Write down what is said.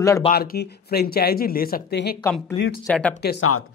कुल्हड़ बार की फ्रेंचाइजी ले सकते हैं कंप्लीट सेटअप के साथ।